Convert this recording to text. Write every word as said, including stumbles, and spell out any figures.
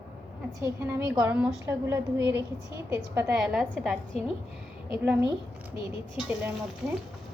আচ্ছা, এখানে আমি গরম মশলাগুলো ধুয়ে রেখেছি, তেজপাতা, এলাচ, দারচিনি, এগুলো আমি দিয়ে দিচ্ছি তেলের মধ্যে।